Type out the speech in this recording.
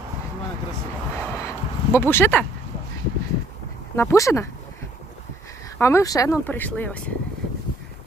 Вона красива. Бо пушита? Напушена? А ми в Шеннон прийшли ось.